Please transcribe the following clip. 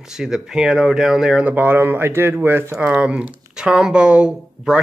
See the pano down there on the bottom. I did with Tombow brush.